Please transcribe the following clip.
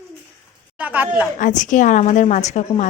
কাতলা। আজকে আর আমাদের মাছ কাকু।